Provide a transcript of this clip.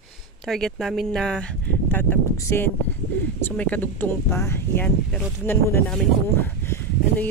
Target namin na tatapusin. So may kadugtong pa. Yan. Pero tignan muna namin kung ano.